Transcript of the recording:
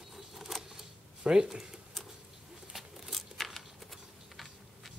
Three.